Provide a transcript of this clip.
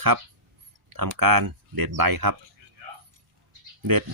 ครับ ทำการเด็ดใบครับ เด็ด